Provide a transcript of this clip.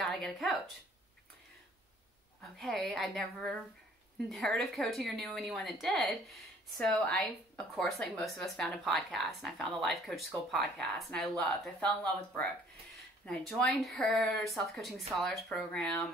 Gotta get a coach. Okay, I never heard of coaching or knew anyone that did. So I, of course, like most of us, found a podcast, and I found the Life Coach School podcast, and I fell in love with Brooke. And I joined her Self-Coaching Scholars program.